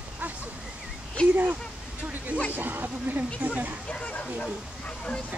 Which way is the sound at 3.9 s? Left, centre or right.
Left.